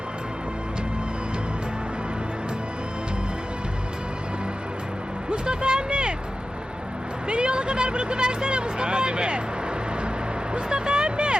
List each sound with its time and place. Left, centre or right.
5.3 s vehicle: right
7.3 s speech: right
10.5 s a sound: right